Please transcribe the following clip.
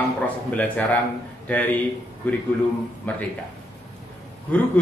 Proses pembelajaran dari kurikulum Merdeka. Guru-guru.